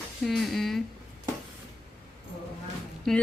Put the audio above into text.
Oo, ma'am.